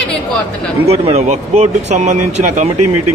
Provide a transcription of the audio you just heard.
నేను కోరుతున్నాను. ఇంకోటి మేడం, వక్ఫ్ బోర్డుకు సంబంధించిన కమిటీ మీటింగ్.